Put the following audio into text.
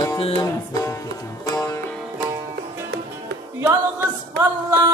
Yolg'iz.